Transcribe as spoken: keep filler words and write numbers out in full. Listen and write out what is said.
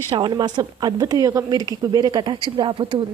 శ్రావణ మాసం అద్భుత యోగం, వీరికి కుబేర కటాక్షం రాబోతుంది.